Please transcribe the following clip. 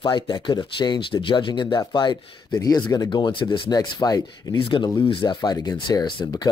Fight that could have changed the judging in that fight, then he is going to go into this next fight and he's going to lose that fight against Harrison.